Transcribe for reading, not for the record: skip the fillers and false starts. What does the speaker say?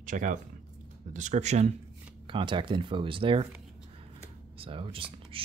Check out the description. Contact info is there. So just